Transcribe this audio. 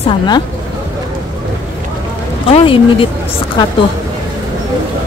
Sana. Oh, ini di sekat tuh.